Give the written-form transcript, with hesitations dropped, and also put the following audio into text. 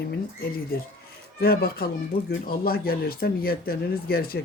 Elidir. Ve bakalım bugün Allah gelirse niyetleriniz gerçek.